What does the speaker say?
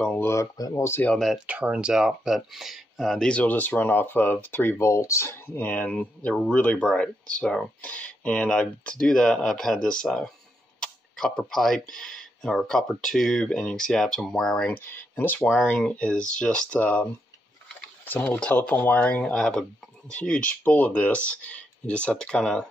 Going to look, but we'll see how that turns out. But these will just run off of 3 volts, and they're really bright. So, and to do that, I've had this copper pipe or copper tube, and you can see I have some wiring. And this wiring is just some old telephone wiring. I have a huge spool of this. You just have to kind of